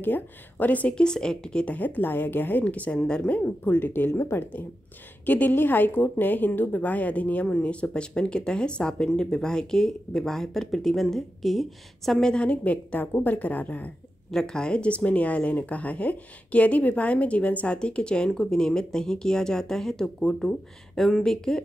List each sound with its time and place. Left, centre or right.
0.0 s speech: left
1.8 s a woman's voice: left
2.6 s speech: left
3.6 s a woman's voice: left
14.3 s speech: centre